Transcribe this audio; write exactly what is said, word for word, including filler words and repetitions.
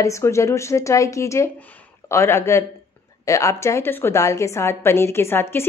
इसको ज़रूर से ट्राई कीजिए और अगर आप चाहें तो इसको दाल के साथ, पनीर के साथ, किसी।